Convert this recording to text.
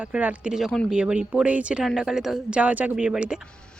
একটা রাত্রিরে যখন বিয়েবাড়ি পড়েইছে ঠান্ডাকালে, তো যাওয়া যাক বিয়েবাড়িতে।